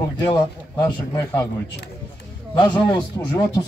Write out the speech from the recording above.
Djela našeg Mehagovića. Nažalost, u životu